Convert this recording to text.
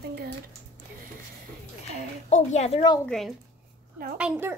Good. Okay. Oh yeah, they're all green. No. And they're.